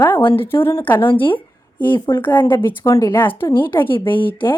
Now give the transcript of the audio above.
ಒಂದು ಚೂರು ಕಲೋಂಜಿ ಈ ಫುಲ್ಕಾಯಿಂದ ಬಿಚ್ಕೊಂಡಿಲ್ಲ, ಅಷ್ಟು ನೀಟಾಗಿ ಬೇಯುತ್ತೆ.